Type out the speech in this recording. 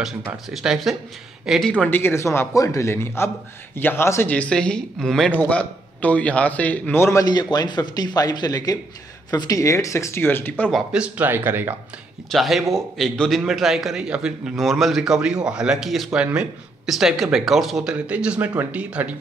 Part से। इस type से 80-20 के रेशो में आपको एंट्री लेनी है। अब यहाँ से जैसे ही मूवमेंट होगा तो यहाँ से नॉर्मली ये कॉइन 55 से लेके 58-60 USD पर वापस ट्राई करेगा, चाहे वो एक दो दिन में ट्राई करे या फिर नॉर्मल रिकवरी हो। हालांकि इस कॉइन में इस टाइप के ब्रेकआउट्स होते रहते हैं जिसमें 20-30।